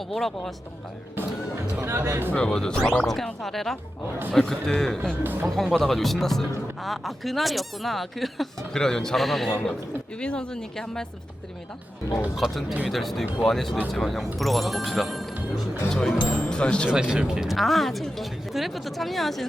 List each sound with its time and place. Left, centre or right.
0.1 s a man's voice: centre
1.8 s speech: right
2.3 s a man's voice: centre
5.2 s speech: right
5.5 s a man's voice: centre
12.4 s a man's voice: centre
16.9 s a man's voice: centre